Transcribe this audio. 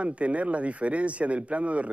Mantener las diferencias en el plano de